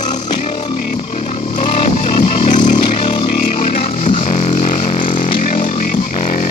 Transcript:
(no speech)